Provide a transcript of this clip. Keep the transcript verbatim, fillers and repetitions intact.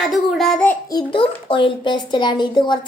അതുകൂടാതെ ഇതും ഓയിൽ പേസ്റ്റലാണ്. ഇത് കുറച്ച്.